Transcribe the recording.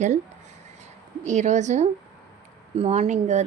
ఈరోజు మార్నింగ్.